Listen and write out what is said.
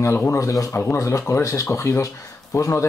Algunos de los colores escogidos pues no